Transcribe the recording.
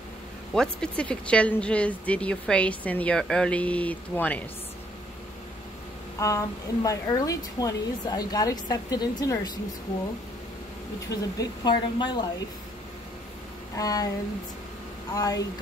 What specific challenges did you face in your early 20s? In my early 20s, I got accepted into nursing school, which was a big part of my life. And I